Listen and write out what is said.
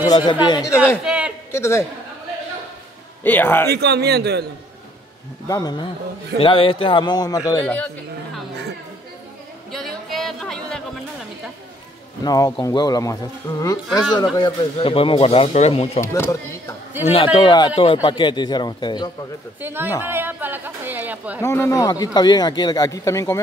Lo hace bien. Quítese. Quítese. Y comiendo. Dame, mejor. Mira, ve este jamón es mortadela. Yo digo que jamón. Yo digo que nos ayuda a comernos la mitad. No, con huevo lo vamos a hacer. Eso es lo que yo pensé. Lo podemos guardar, pero es mucho. Una tortillita. Sí, todo el paquete hicieron ustedes. Dos paquetes. Si no, yo me la llevo para la casa y allá puedo. No, no, no, aquí está bien, aquí también comemos.